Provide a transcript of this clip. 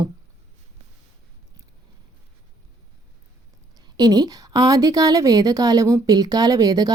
ഇനി ആദ്യകാല വേദകാലവും പിൽക്കാല.